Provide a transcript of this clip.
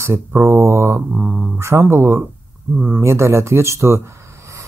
Про Шамбалу мне дали ответ, что